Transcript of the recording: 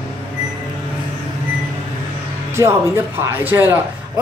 之後後面一排車啦。